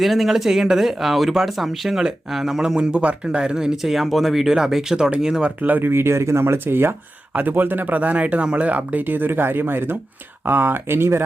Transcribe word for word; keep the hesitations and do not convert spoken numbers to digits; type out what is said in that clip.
ഇതിന് നിങ്ങൾ ചെയ്യേണ്ടത്, ആ, ഒരുപാട് സംശയങ്ങൾ നമ്മൾ മുൻപ് പറഞ്ഞിട്ടുണ്ടായിരുന്നു. ഇനി ചെയ്യാൻ പോകുന്ന വീഡിയോയിൽ അപേക്ഷ തുടങ്ങിയെന്ന് പറഞ്ഞിട്ടുള്ള ഒരു വീഡിയോ ആയിരിക്കും നമ്മൾ ചെയ്യുക. അതുപോലെ തന്നെ പ്രധാനമായിട്ട് നമ്മൾ അപ്ഡേറ്റ് ചെയ്തൊരു കാര്യമായിരുന്നു, ആ, ഇനി വരാൻ.